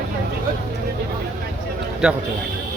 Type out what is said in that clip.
এটা কত?